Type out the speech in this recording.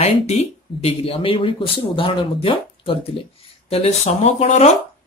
90 degree. ଆମେ ଏଇଭଳି question ଉଦାହରଣ ମଧ୍ୟ କରିଥିଲେ। ତାହେଲେ ସମକୋଣର।